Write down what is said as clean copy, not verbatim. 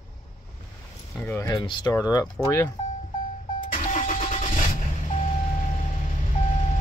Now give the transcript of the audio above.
I'll go ahead and start her up for you.